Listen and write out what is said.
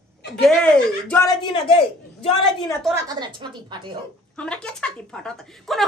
गे जरे दी ना, गे जरे दी ना, तोरा कतना छाती फाटे हो। हमरा के छाती फाटत? कोनो।